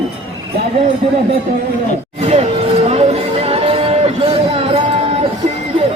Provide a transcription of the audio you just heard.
जागेवरती बसा सगळेजण. माऊली ज्ञानेश्वर महाराज की जय.